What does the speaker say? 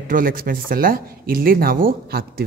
Petrol expenses ಎಲ್ಲ ಇಲ್ಲಿ ನಾವು ಹಾಕ್ತೀವಿ.